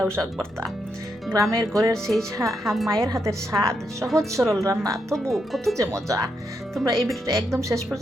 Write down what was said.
লাউ শাক ভর্তা। গ্রামের ঘরের সেই মায়ের হাতের স্বাদ, সহজ সরল রান্না, তবু কত যে মজা। তোমরা এই ভিডিওটা একদম শেষ পর্যন্ত।